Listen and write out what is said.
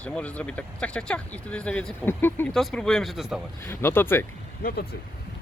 Że możesz zrobić tak ciach, ciach, ciach i wtedy jest najwięcej punktów. I to spróbujemy przetestować. No to cyk. No to cyk.